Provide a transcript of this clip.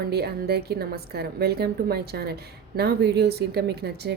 అండి, అందరికీ నమస్కారం. Welcome to my channel. నా వీడియోస్ ఇంకా మీకు నచ్చిన